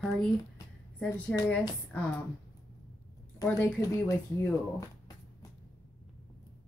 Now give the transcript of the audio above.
Party, Sagittarius, or they could be with you.